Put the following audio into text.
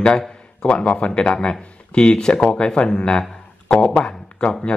Đây, các bạn vào phần cài đặt này thì sẽ có cái phần là có bản cập nhật.